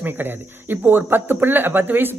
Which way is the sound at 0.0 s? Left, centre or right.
Right.